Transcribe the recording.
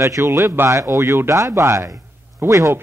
That you'll live by or you'll die by. We hope.